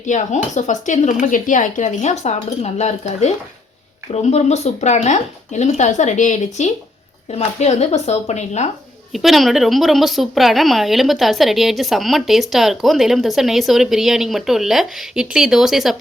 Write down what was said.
கெட்டியாகும். So ஃபஸ்ட்டே வந்து ரொம்ப கெட்டியாக ஆக்கிறாதீங்க, சாப்பிட்றதுக்கு நல்லா இருக்காது. ரொம்ப ரொம்ப சூப்பரான எலும்பு தால்சா ரெடி ஆகிடுச்சு. நம்ம அப்படியே வந்து இப்போ சர்வ் பண்ணிடலாம். இப்போ நம்மளோட ரொம்ப ரொம்ப சூப்பரான எலும்பு தால்சா ரெடி ஆகிடுச்சு. செம்ம டேஸ்ட்டாக இருக்கும். இந்த எலும்பு தால்சா நெய் சோறு பிரியாணிக்கு மட்டும் இல்லை, இட்லி, தோசை,